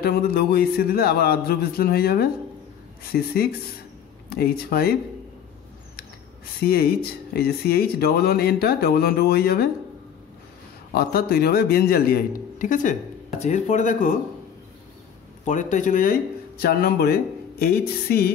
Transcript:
এটার মধ্যে লঘু HCl দিলে আবার আর্দ্র বিশ্লেষণ হয়ে যাবে, C6H5 CH, এই যে CH double one এনটা double one ও হয়ে যাবে, অর্থাৎ তৈরি হবে বেনজালডিহাইড। ঠিক আছে। আচ্ছা, এরপরে দেখো পরেরটায় চলে যাই, 4 নম্বরে HC।